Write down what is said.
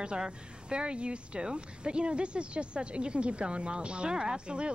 Are very used to. But you know, this is just such, you can keep going while Sure, absolutely.